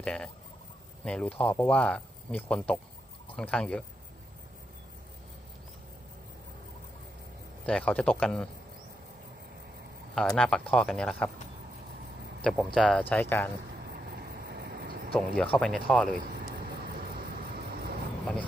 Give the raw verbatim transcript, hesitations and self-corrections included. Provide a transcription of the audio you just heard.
แต่ ในรูท่อเพราะว่ามีคนตกค่อนข้างเยอะ แต่เขาจะตกกัน หน้าปากท่อกันเนี่ยแหละครับ แต่ผมจะใช้การ ส่งเหยื่อเข้าไปในท่อเลย ตอนนี้